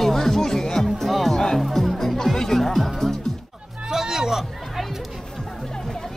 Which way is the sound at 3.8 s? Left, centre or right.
Centre.